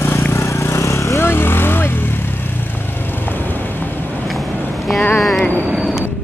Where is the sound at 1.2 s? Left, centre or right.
Left.